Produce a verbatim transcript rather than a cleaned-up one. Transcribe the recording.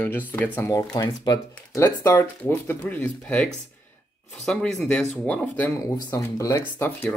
Just to get some more coins. But let's start with the pre-release packs. For some reason, there's one of them with some black stuff here.